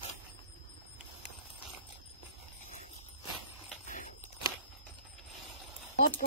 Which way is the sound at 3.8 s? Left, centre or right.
Left.